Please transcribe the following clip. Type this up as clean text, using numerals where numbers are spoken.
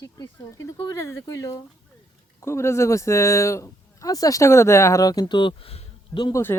ঠিক কইছো, কিন্তু কবিরাজ যে কইলো। কবিরাজে কইছে আর চেষ্টা করে দেয় আরো, কিন্তু দুমকল।